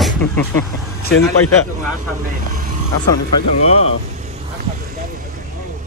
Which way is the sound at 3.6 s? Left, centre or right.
Left.